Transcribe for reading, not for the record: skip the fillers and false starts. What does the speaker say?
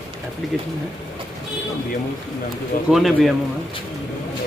Application है BMO ma'am के पास। कौन है बीएमओ मैम?